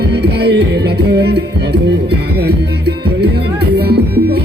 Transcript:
ใจประเทินต่อสู้หาเงินเพื่อเลี้ยงชีวา